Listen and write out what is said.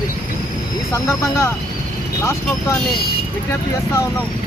ఈ సందర్భంగా రాష్ట్ర ప్రభుత్వాన్ని విజ్ఞప్తి చేస్తూ ఉన్నాం.